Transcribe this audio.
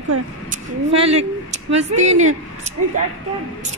فالك بستيني. انت.